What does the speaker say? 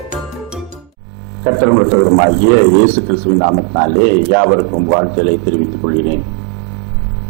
கர்த்தரும் இரட்சகருமாகிய இயேசு கிறிஸ்துவின் நாமத்தினாலே யாவருக்கும் வாழ்த்துக்களை தெரிவித்துக் கொள்கிறேன்.